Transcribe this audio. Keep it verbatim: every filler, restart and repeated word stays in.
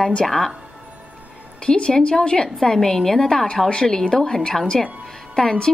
单甲。提前交卷在每年的大潮市里都很常见，但今。